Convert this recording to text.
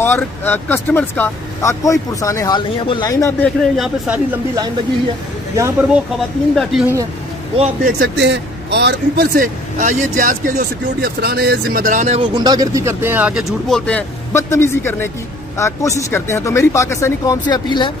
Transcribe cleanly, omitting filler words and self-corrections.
और कस्टमर्स का कोई पुरसाने हाल नहीं है। वो लाइन आप देख रहे हैं, यहाँ पे सारी लंबी लाइन लगी हुई है, यहाँ पर वो खवातीन बैठी हुई हैं, वो आप देख सकते हैं। और ऊपर से ये जैज़ के जो सिक्योरिटी अफसरान हैं, ये जिम्मेदारान हैं, वो गुंडागर्दी करते हैं, आगे झूठ बोलते हैं, बदतमीजी करने की कोशिश करते हैं। तो मेरी पाकिस्तानी कौम से अपील है।